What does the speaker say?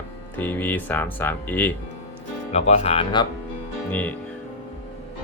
TV 33E เราก็หารครับ นี่